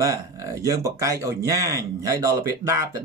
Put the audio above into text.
បាទយើងប្រកែកឲ្យញ៉ាញហើយដល់ពេលដាបទៅ។